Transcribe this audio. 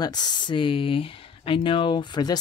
Let's see. I know for this